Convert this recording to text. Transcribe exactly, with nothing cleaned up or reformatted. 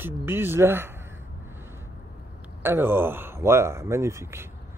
Petite bise là. Alors, voilà, magnifique.